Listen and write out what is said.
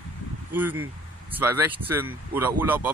Rügen 2016 oder Urlaub auf